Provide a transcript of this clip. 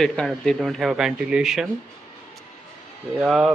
It kind of they don't have a ventilation. Yeah,